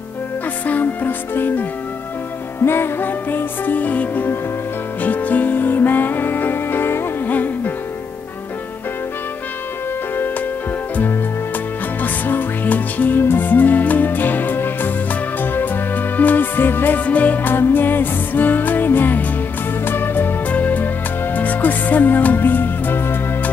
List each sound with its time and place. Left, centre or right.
0.7 s music: left
12.0 s music: left